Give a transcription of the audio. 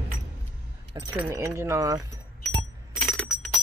I've turned the engine off.